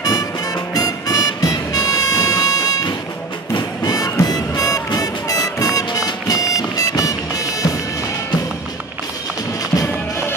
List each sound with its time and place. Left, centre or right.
0.0 s music: left
3.8 s music: left